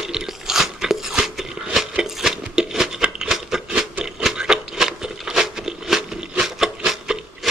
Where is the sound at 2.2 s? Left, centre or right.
Centre.